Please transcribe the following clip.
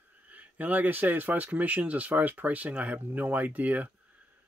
And like I say, as far as commissions, as far as pricing, I have no idea.